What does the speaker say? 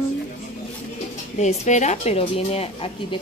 De esfera, pero viene aquí de